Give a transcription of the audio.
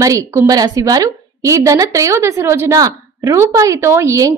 మరి కుంభరాశి వారు ఈ ధన త్రయోదశి రోజున రూపాయితో ఏం